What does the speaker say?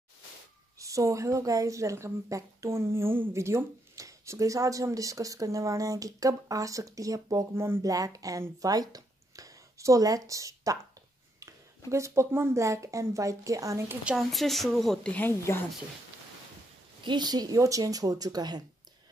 So hello guys, welcome back to new video. So guys, आज हम discuss करने वाले हैं कि कब आ सकती है Pokemon Black and White. So let's start. Guys, Pokemon Black and White के आने के चांसेस शुरू होते हैं यहाँ से कि CEO change हो चुका है।